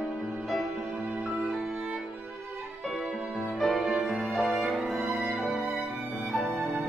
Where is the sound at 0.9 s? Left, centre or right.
Right.